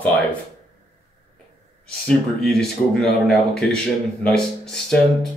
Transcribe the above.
5. Super easy scooping out an application, nice scent.